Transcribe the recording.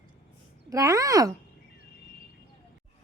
రా.